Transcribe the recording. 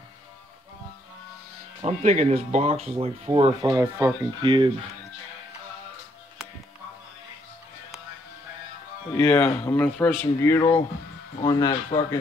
I'm thinking this box is like 4 or 5 fucking cubes. Yeah, I'm gonna throw some butyl on that fucking